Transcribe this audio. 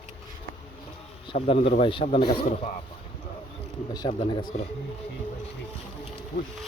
সাবধানে ধরো ভাই, সাবধানে কাজ করো ভাই, সাবধানে কাজ করো।